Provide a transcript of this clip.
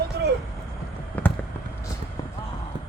컨트롤.